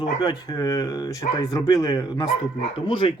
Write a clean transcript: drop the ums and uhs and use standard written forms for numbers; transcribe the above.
опять, считай, зробили наступний. То може й.